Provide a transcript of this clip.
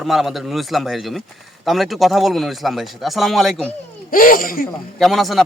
আমাদের নুর ইসলাম ভাইয়ের জমি। তো আমরা একটু কথা বলবো নুর ইসলাম ভাইয়ের সাথে। আসসালামু আলাইকুম, কেমন আছেন?